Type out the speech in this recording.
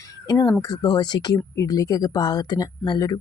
ഇന്ന് നമുക്ക് ദോശയ്ക്കും ഇഡ്ഡലിക്കൊക്കെ പാകത്തിന് നല്ലൊരു